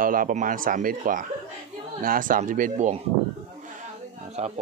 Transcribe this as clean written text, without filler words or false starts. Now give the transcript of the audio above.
ราวๆประมาณ 3 เมตรกว่า นะ31บ่วง นะครับ